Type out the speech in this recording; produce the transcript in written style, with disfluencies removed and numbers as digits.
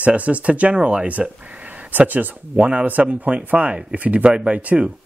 Excesses to generalize it, such as 1 out of 7.5 if you divide by 2.